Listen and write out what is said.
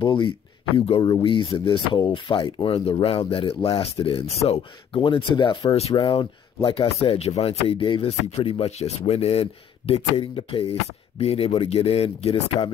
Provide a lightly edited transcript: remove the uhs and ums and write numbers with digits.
Bullied Hugo Ruiz in this whole fight, or in the round that it lasted in. So going into that first round, like I said, Gervonta Davis, he pretty much just went in, dictating the pace, being able to get in, get his combination.